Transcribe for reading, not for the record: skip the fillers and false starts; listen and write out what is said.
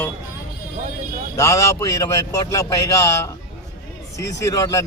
దాదాపు 20 కోట్ల పైగా సీసీ రోడ్ల.